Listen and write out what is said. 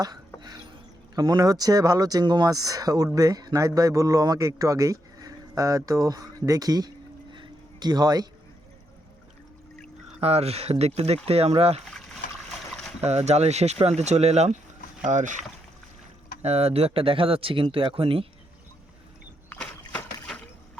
মনে হচ্ছে ভালো চেঙ্গো মাছ উঠবে, নাহিদ ভাই বললো আমাকে একটু আগেই। তো দেখি কি হয়। আর দেখতে দেখতে আমরা জালের শেষ প্রান্তে চলে এলাম। আর দু একটা দেখা যাচ্ছে কিন্তু এখনই।